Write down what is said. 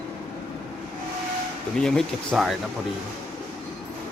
ตัวนี้ยังไม่เก็บสายนะพอดี